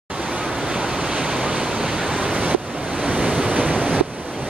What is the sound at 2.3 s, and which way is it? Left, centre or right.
Waves, right.